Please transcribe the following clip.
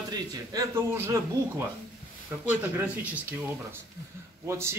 Смотрите, это уже буква, какой-то графический образ. Вот.